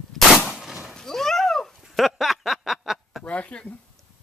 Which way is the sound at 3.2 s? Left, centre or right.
Left.